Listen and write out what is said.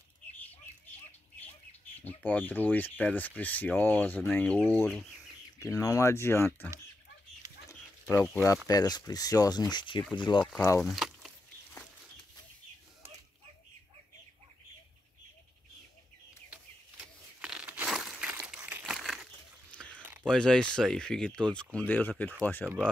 Não produz pedras preciosas, nem ouro, que não adianta procurar pedras preciosas nesse tipo de local, né? Pois é isso aí, fiquem todos com Deus, aquele forte abraço.